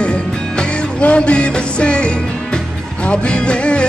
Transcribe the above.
It won't be the same. I'll be there.